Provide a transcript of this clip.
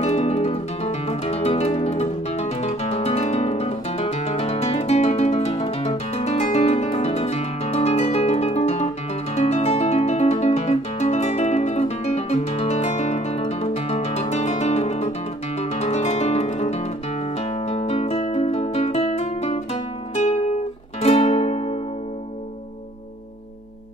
(no speech)